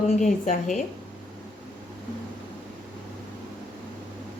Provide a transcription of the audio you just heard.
घ्यायचं आहे.